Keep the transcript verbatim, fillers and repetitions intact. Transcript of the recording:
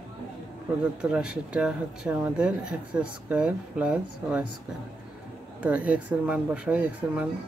প্রদত্ত রাশিটা হচ্ছে আমাদের X square plus Y square। তো এক্স এর মান বসাই, এক্স এর মান।